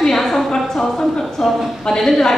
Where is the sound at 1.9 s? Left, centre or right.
Centre.